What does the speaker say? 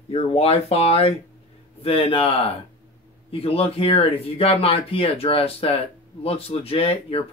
your Wi-Fi, then you can look here, and if you got an IP address that looks legit, you're